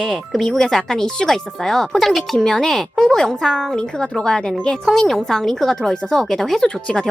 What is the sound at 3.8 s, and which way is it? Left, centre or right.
Speech, left.